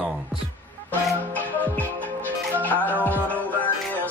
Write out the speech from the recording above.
Songs.